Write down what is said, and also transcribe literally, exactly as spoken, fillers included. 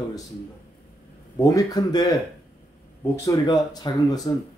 그랬습니다. 몸이 큰데 목소리가 작은 것은